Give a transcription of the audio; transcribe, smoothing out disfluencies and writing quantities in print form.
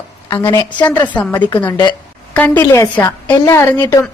അങ്ങനെ ചന്ദ്ര സമ്മതിക്കുന്നുണ്ട്. കണ്ടില്ലേ അച്ഛ, എല്ലാം അറിഞ്ഞിട്ടും